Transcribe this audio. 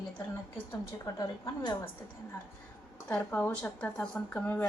तर नक्कीच तुमची कटोरी पण व्यवस्थित येणार. तर पाहू शकतात आपण कमी वेळ.